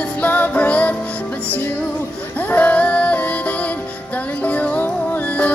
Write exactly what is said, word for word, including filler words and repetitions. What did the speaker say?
My breath, but you heard it, darling. You.